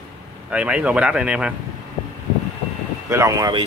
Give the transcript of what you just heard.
Đây máy Novadas đây anh em ha. Cái lòng bị.